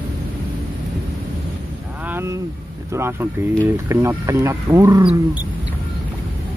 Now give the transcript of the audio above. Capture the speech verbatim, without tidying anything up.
Dan itu langsung dikenyot-kenyot. Ur.